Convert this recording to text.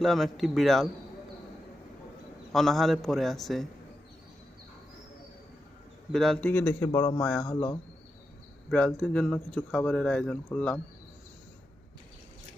দেখলাম একটি বিড়াল অনাহারে পড়ে আছে। বিড়ালটিকে দেখে বড় মায়া হলো। বিড়ালটির জন্য কিছু খাবারের আয়োজন করলাম।